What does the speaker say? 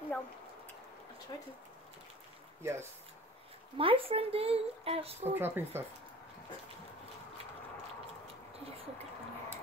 No. I try to. Yes. My friend did at school. Stop dropping stuff. Did you look at me?